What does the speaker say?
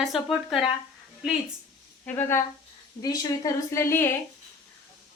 Support करा please. हे बघा, दिशू इथं रुसलेली आहे.